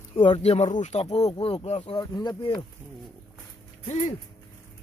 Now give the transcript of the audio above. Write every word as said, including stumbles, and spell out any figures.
وردي مروش فوق فوق يا صلاة النبي.